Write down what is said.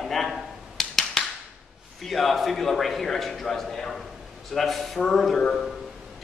And that fibula right here actually drives down. So that further